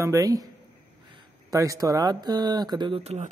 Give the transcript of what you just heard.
Também tá estourada. Cadê o do outro lado?